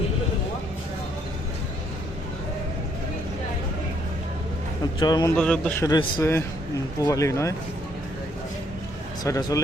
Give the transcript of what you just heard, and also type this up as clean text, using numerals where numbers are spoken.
চরমন্দাজ উদ্দেশ্যে রয়েছে পূবালী 9, 6:40।